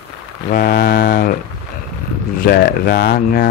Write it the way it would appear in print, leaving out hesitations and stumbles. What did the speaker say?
và rẽ ra.